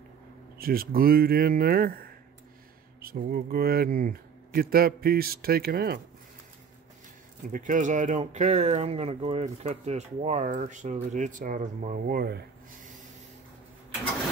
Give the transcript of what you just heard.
Just glued in there. So we'll go ahead and get that piece taken out. And because I don't care, I'm going to go ahead and cut this wire so that it's out of my way.